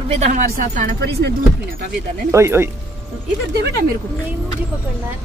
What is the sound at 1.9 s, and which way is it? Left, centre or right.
Speech, centre.